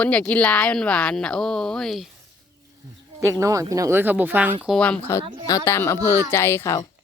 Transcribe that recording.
คนอยากกินหลายมันหวานนะโอ้ย เด็กน้อยพี่น้องเอ้ยเขาบ่ฟังความเขาเอาตามอำเภอใจเขา